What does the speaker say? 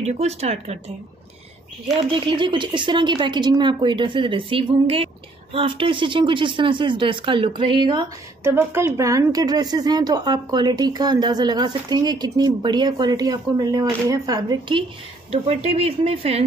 Video को start करते हैं। ये आप देख लीजिए, कुछ इस तरह की पैकेजिंग में आपको ये ड्रेसेस रिसीव होंगे। आफ्टर स्टिचिंग कुछ इस तरह से इस ड्रेस का लुक रहेगा। तवक्कल ब्रांड के ड्रेसेस हैं तो आप क्वालिटी का अंदाज़ा लगा सकते हैं कि कितनी बढ़िया क्वालिटी आपको मिलने वाली है फैब्रिक की। दुपट्टे भी इसमें फैन।